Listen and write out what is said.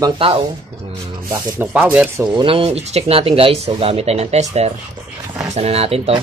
Ibang tao, bakit no power? So unang i-check natin guys, so gamit tayo ng tester. Buksan na natin to.